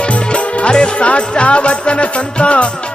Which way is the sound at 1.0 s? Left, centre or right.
Left.